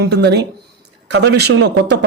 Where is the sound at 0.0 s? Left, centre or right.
Right.